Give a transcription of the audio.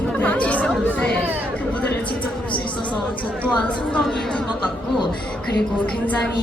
쳤었는데 그 무대를 직접 볼 수 있어서 저 또한 성덕이 된 것 같고 그리고 굉장히.